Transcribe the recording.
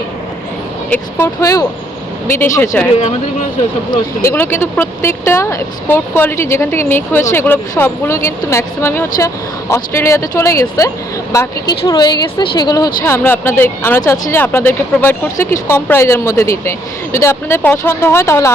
Export হয়েও বিদেশে যায়। আমাদের এগুলো সবগুলো অস্ট্রেলিয়া। এগুলো কিন্তু প্রত্যেকটা এক্সপোর্ট কোয়ালিটি যেখান থেকে মেক হয়েছে, এগুলো সবগুলো কিন্তু ম্যাক্সিমামই হচ্ছে অস্ট্রেলিয়াতে চলে গেছে। বাকি কিছু রয়ে গেছে, সেগুলো হচ্ছে আমরা চাচ্ছি যে আপনাদেরকে প্রোভাইড করছি কিছু কম প্রাইসের মধ্যে দিতে। যদি আপনাদের পছন্দ হয় তাহলে।